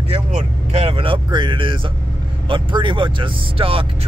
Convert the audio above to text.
Get what kind of an upgrade it is on pretty much a stock.